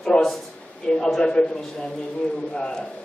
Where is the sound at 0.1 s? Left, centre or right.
Left.